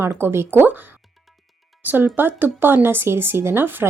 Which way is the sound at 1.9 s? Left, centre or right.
Right.